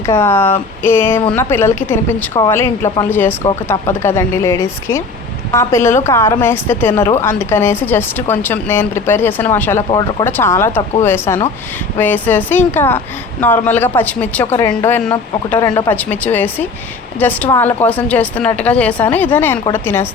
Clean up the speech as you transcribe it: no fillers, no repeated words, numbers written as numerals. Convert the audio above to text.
ఇంకా ఏమున్నా పిల్లలకి తినిపించుకోవాలి, ఇంట్లో పనులు చేసుకోక తప్పదు కదండి లేడీస్కి. మా పిల్లలు కారం వేస్తే తినరు, అందుకనేసి జస్ట్ కొంచెం నేను ప్రిపేర్ చేసిన మసాలా పౌడర్ కూడా చాలా తక్కువ వేసాను. వేసేసి ఇంకా నార్మల్గా పచ్చిమిర్చి ఒక రెండో ఎన్నో ఒకటో రెండో పచ్చిమిర్చి వేసి జస్ట్ వాళ్ళ కోసం చేస్తున్నట్టుగా చేశాను. ఇదే నేను కూడా తినేస్తాను.